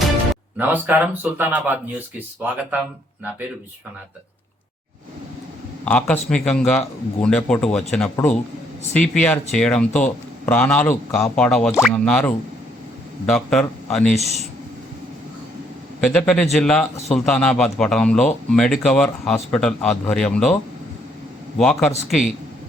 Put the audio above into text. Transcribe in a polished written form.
నమస్కారం, సుల్తానాబాద్ న్యూస్ కి స్వాగతం. నా పేరు విశ్వనాథ్. ఆకస్మికంగా గుండెపోటు వచ్చినప్పుడు సిపిఆర్ చేయడంతో ప్రాణాలు కాపాడవచ్చునన్నారు డాక్టర్ అనీష్. పెద్దపల్లి జిల్లా సుల్తానాబాద్ పట్టణంలో మెడికవర్ హాస్పిటల్ ఆధ్వర్యంలో వాకర్స్కి.